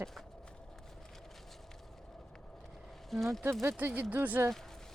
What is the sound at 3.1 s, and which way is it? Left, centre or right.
Speech, centre.